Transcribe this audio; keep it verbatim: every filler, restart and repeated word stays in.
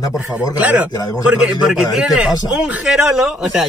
Por favor, claro, grabemos porque, porque tiene un gerolo, o sea,